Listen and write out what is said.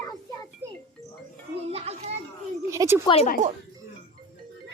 এ চুপ করে।